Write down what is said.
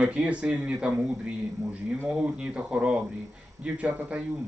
Юнаки сильні та мудрі, мужі могутні та хоробрі, дівчата та юноші.